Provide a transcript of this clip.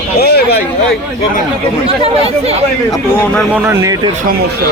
ওই ভাই, এই কমেন কমেন। আপু, ওনার মনে হয় নেটের সমস্যা।